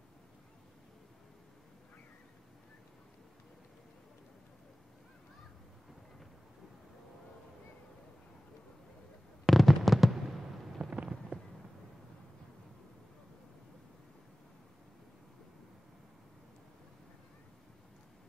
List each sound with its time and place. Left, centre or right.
9.5 s fireworks: centre
10.8 s fireworks: right